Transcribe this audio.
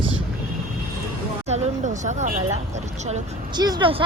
चलून डोसा खावाला. तर चलो, चीज डोसा.